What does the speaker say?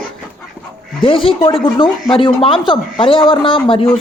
దేశీ కోడిగుడ్లు మరియు మాంసం పర్యావరణ మరియు